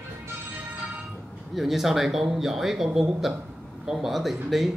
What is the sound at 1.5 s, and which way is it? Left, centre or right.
Speech, centre.